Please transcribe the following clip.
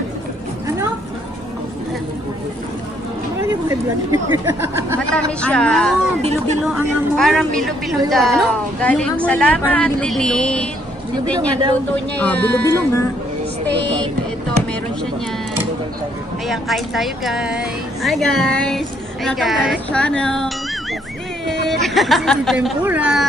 Ano? Marami ko high blood. Matamis siya. Ano, bilo-bilo ang amoy. Parang bilo-bilo daw. Galing, Yung amoy niya salamat, parang bilo-bilo. Lilin. Hindi niya, luto niya yan. Ah, bilo-bilo nga. Steak. Ito, meron siya niyan. Ayan, kain tayo, guys. Hi guys! Hi, Welcome to our channel. That's it. This is tempura.